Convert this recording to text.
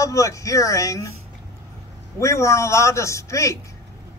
Public hearing, we weren't allowed to speak.